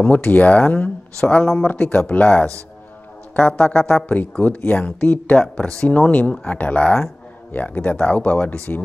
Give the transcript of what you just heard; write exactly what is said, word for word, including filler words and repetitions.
Kemudian soal nomor tiga belas. Kata-kata berikut yang tidak bersinonim adalah, ya, kita tahu bahwa di sini